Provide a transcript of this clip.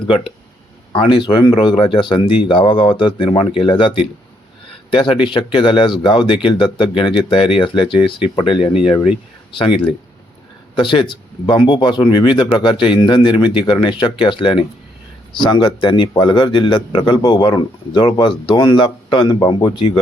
गट आणि स्वयंरोजगाराच्या संधी गावागावातच निर्माण केल्या जातील. त्यासाठी शक्य झाल्यास गाव देखील दत्तक घेण्याची तयारी असल्याचे श्री पटेल यांनी यावेळी सांगितले. तसेच बांबूपासून विविध प्रकारचे इंधन निर्मिती करणे शक्य असल्याने सांगत त्यांनी पालघर जिल्ह्यात प्रकल्प उभारून जवळपास 2 लाख टन बांबूची.